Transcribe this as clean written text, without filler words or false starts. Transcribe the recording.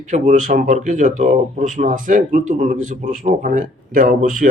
শিক্ষা ব্যুরো সম্পর্কে যত প্রশ্ন আছে, গুরুত্বপূর্ণ কিছু প্রশ্ন ওখানে দেওয়া অবশ্যই।